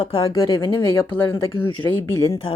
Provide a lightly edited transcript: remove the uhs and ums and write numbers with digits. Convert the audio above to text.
Mutlaka görevini ve yapılarındaki hücreyi bilin.